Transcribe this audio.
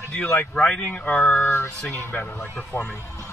Do you like writing or singing better, like performing?